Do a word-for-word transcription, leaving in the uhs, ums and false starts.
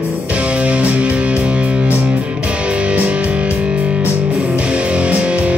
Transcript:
(no speech)